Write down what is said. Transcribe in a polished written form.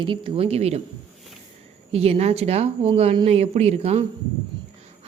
துவங்கிவிடும். என்னாச்சுடா, உங்கள் அண்ணன் எப்படி இருக்கான்?